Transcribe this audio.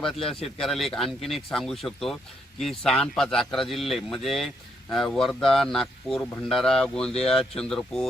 विदर्भातल्या शेतकऱ्याला एक आणखीन एक सांगू शकतो की 6 आणि 5 11 जिल्हे म्हणजे वर्धा, नागपूर, भंडारा, गोंदिया, चंद्रपूर.